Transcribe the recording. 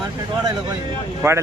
Market वाढायला पाहिजे. वाढायला.